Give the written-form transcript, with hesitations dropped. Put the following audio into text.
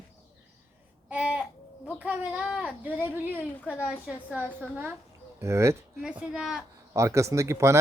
Bu kamera dönebiliyor yukarı aşağı sağa sola. Evet. Mesela Arkasındaki panel.